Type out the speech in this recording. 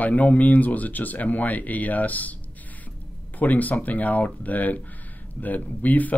By no means was it just MYAS putting something out that we felt.